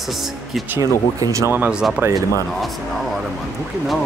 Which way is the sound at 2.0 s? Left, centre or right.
Right.